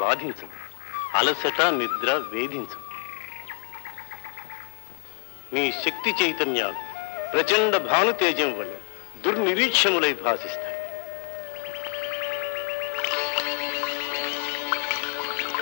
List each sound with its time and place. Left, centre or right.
0.0 s speech: left
0.9 s a sound: left
5.5 s speech: left
11.6 s music: left